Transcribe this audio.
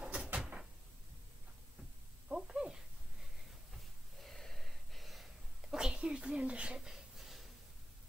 Okay. Okay, here's the end of it.